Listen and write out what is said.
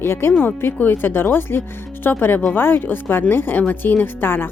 Якими опікуються дорослі, що перебувають у складних емоційних станах.